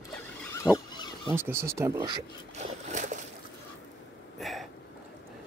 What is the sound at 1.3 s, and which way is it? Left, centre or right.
Speech, centre.